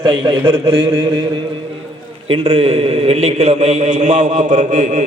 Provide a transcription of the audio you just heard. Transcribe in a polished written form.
எதிர்த்து இன்று வெள்ளிக்கிழமை ஜும்மாவுக்கு பிறகு.